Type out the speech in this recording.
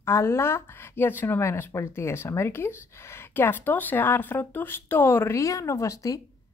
Αλλά για τις Ηνωμένες Πολιτείες Αμερικής, και αυτό σε άρθρο του στο RIA Novosti.